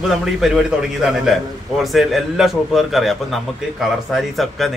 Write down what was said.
നമ്മൾ ഈ പരിപാടി തുടങ്ങിയതാണല്ലേ, ഹോൾസെയിൽ എല്ലാ ഷോപ്പുകാർക്കും അറിയാം. അപ്പൊ നമുക്ക് കളർ സാരീസ് ഒക്കെ.